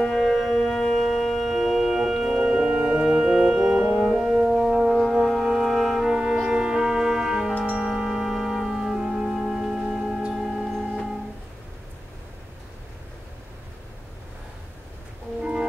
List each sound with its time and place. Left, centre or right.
0.0 s music: centre
3.7 s music: centre
4.5 s brass instrument: centre
7.7 s music: centre